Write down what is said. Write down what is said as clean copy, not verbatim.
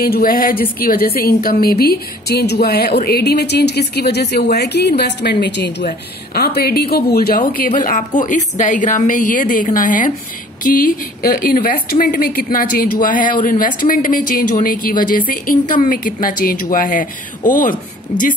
हुआ है जिसकी वजह से इनकम में भी चेंज हुआ है, और एडी में चेंज किसकी वजह से हुआ है कि इन्वेस्टमेंट में चेंज हुआ है। आप एडी को भूल जाओ, केवल आपको इस डायग्राम में ये देखना है कि इन्वेस्टमेंट में कितना चेंज हुआ है और इन्वेस्टमेंट में चेंज होने की वजह से इनकम में कितना चेंज हुआ है, और जिस